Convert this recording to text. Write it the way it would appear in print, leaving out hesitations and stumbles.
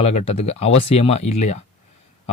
காலகட்டத்துக்கு அவசியமாக இல்லையா?